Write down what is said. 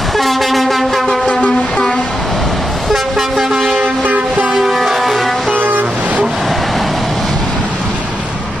(no speech)